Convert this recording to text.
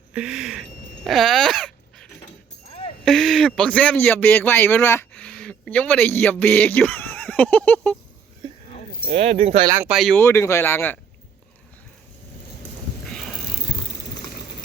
เออ บักแซมเหยียบเบรกไว้มันวะ ยังไม่ได้เหยียบเบรกอยู่ เออ ดึงถอยหลังไปอยู่ ดึงถอยหลังอ่ะ